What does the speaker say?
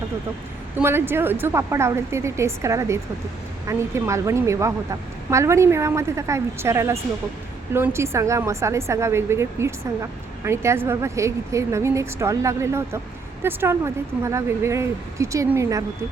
होतं. तुम्हाला जो जो पापड आवडेल ते ते टेस्ट करायला देत होते. आणि इथे मालवणी मेवा होता. मालवणी मेवामध्ये तर काय विचारायलाच नको. लोणची सांगा, मसाले सांगा, वेगवेगळे पीठ सांगा. आणि त्याचबरोबर हे इथे नवीन एक स्टॉल लागलेलं होतं. त्या स्टॉलमध्ये तुम्हाला वेगवेगळे किचन मिळणार होते.